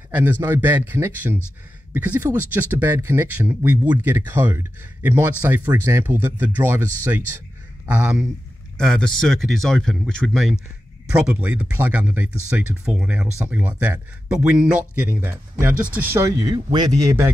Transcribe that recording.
And there's no bad connections, because if it was just a bad connection, we would get a code. It might say, for example, that the driver's seat, the circuit is open, which would mean probably the plug underneath the seat had fallen out or something like that. But we're not getting that. Now, just to show you where the airbag